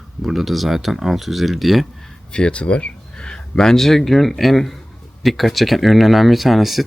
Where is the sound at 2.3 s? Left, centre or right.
Left.